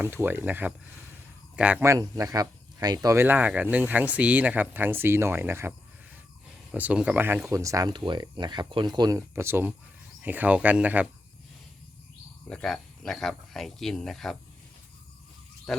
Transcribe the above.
ถ้วยนะครับ กากมันนะครับให้ต่อเวลากับ1ถังสีนะครับถังสีหน่อยนะครับ ผสมกับอาหารคน3ถ้วยนะครับคนๆผสมให้เข้ากันนะครับ แล้วก็นะครับให้กินนะครับ แต่